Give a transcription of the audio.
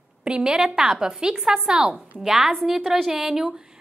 Primeira etapa, fixação, gás nitrogênio.